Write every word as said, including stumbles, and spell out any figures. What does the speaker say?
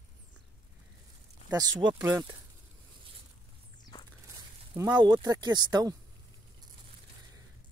Da sua planta. Uma outra questão.